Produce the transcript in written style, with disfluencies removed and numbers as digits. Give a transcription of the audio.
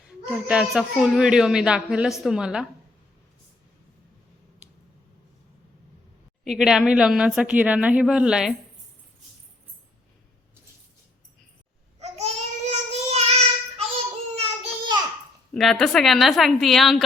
तर त्याचा फुल व्हिडिओ मी दाखवेलच तुम्हाला. इकडे आम्ही लग्नाचा किराणाही भरलाय. गाता सगळ्यांना सांगते. अंकल.